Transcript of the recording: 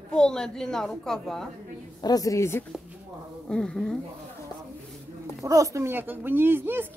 Полная длина рукава. Разрезик. Угу. Рост у меня как бы не из низкий.